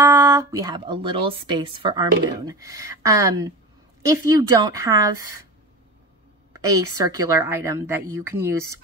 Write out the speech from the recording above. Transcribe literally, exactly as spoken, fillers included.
We have a little space for our moon. Um, if you don't have a circular item that you can use.